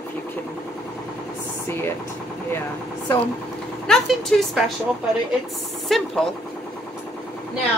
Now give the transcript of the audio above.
If you can see it. Yeah. So nothing too special, but it's simple. Now,